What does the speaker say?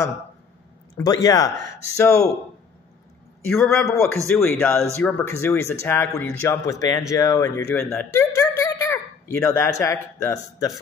But yeah, so you remember what Kazooie does. You remember Kazooie's attack when you jump with Banjo and you're doing the you know that attack? The